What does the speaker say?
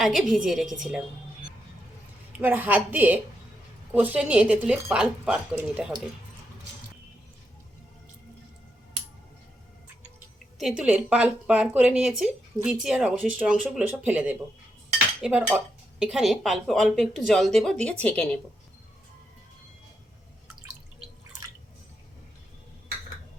আগে ভিজিয়ে রেখেছিলাম। এবার হাত দিয়ে কষলে নিয়ে তেঁতুলের পাল্প পার করে নিতে হবে। তেঁতুলের পাল্প পার করে নিয়েছি, বিচি আর অবশিষ্ট অংশগুলো সব ফেলে দেব। এবার এখানে পাল্পে অল্প একটু জল দেব, দিয়ে ছেঁকে নেব।